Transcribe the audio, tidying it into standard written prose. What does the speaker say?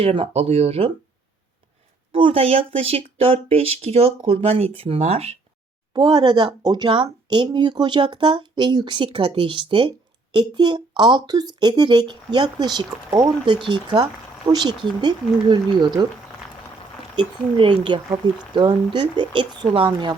Tencereme alıyorum. Burada yaklaşık 4-5 kilo kurban etim var. Bu arada ocağım en büyük ocakta ve yüksek ateşte. Eti alt üst ederek yaklaşık 10 dakika bu şekilde mühürlüyorum. Etin rengi hafif döndü ve et sulanmaya.